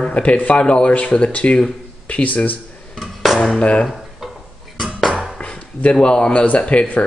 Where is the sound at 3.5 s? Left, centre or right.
Left.